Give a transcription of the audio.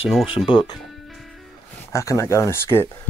It's an awesome book. How can that go in a skip?